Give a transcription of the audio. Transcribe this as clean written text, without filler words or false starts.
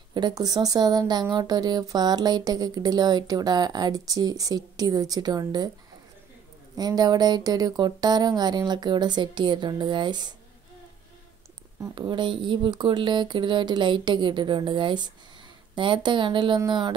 ഇവിടെ ക്രിസ്മസ് ആയതുകൊണ്ട് അങ്ങോട്ടൊരു ഫയർ ലൈറ്റൊക്കെ കിടിലമായിട്ട് ഇവിടെ അടിച്ച് സെറ്റ് ചെയ്ത് വെച്ചിട്ടുണ്ട്. അതിന്റെ അവിടെ ആയിട്ടൊരു കൊട്ടാരവും കാര്യങ്ങളൊക്കെ ഇവിടെ സെറ്റ് ചെയ്തിട്ടുണ്ട് ഗായ്സ്. ഇവിടെ ഈ പുൽക്കൂടിൽ കിടിലമായിട്ട് ലൈറ്റൊക്കെ ഇട്ടിട്ടുണ്ട് ഗായ്സ്. നേരത്തെ കണ്ടില്ലൊന്നും അവിടെ.